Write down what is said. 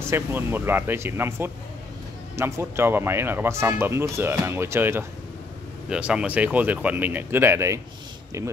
Xếp luôn một loạt đây chỉ 5 phút. 5 phút cho vào máy là các bác xong, bấm nút rửa là ngồi chơi thôi. Rửa xong rồi sấy khô diệt khuẩn mình lại cứ để đấy. Đến.